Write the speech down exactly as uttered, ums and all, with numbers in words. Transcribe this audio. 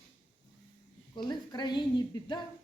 Коли в країні біда,